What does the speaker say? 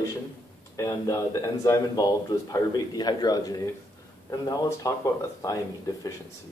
And the enzyme involved was pyruvate dehydrogenase. And now let's talk about a thiamine deficiency.